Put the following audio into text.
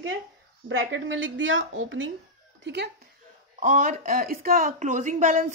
है, ब्रैकेट में लिख दिया ओपनिंग, ठीक है। और इसका क्लोजिंग बैलेंस।